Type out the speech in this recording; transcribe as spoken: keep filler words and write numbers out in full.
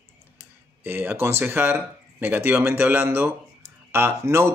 Eh, aconsejar, negativamente hablando, a no.